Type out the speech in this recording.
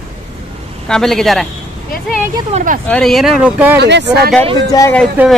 कहाँ पे लेके जा रहा है? पैसे हैं क्या तुम्हारे पास? अरे ये ना रोकड़ पूरा घर बिक जाएगा इतने में।